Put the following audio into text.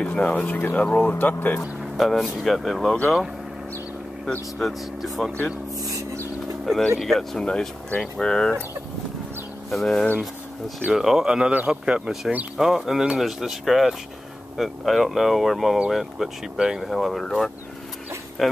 Now is you get a roll of duct tape, and then you got the logo that's defunked, and then you got some nice paintware, and then let's see what, oh, another hubcap missing. Oh, and then there's this scratch that I don't know where Mama went, but she banged the hell out of her door. And